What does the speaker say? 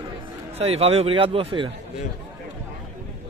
Isso aí, valeu, obrigado, boa feira. Valeu.